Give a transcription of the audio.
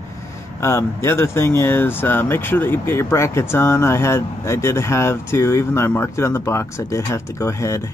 The other thing is make sure that you get your brackets on. I did have to, even though I marked it on the box, I did have to go ahead.